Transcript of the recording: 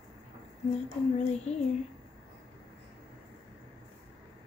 Nothing really here.